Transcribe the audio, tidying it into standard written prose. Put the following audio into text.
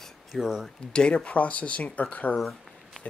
Your data processing occur.